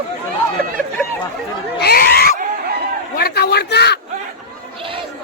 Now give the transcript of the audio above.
वडका वडका.